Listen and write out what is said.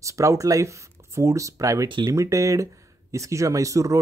Sprout Life Foods Private Limited, इसकी जो है मैसूर रोड।